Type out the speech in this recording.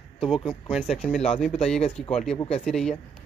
तो वो comment section में लाजमी बताइएगा इसकी क्वालिटी आपको कैसी रही है।